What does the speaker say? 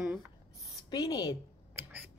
Spin it.